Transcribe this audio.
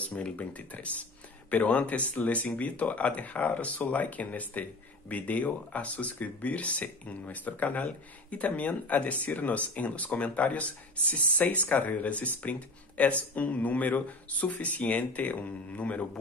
2023. Pero antes les invito a dejar su like en este video, a suscribirse en nuestro canal y también a decirnos en los comentarios si 6 carreras sprint es un número suficiente, un número.